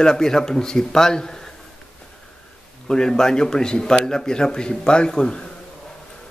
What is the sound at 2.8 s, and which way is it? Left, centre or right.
A man's voice, centre.